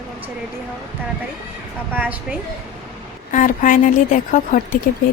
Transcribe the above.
বলছে রেডি হও তাড়াতাড়ি, পাপা আসবেই। আর ফাইনালি দেখো ঘর থেকে।